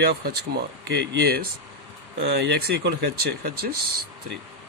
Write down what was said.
Of h comma k is x equal h, h is 3.